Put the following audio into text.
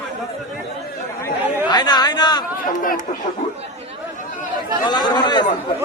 আয়না আয়না। সম্মানিত।